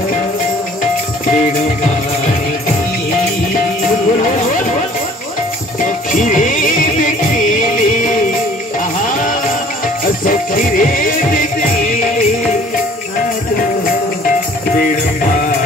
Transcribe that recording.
ସଖୀରେ ଦେଖିଲି, ଆହା, ସଖୀରେ ଦେଖିଲି।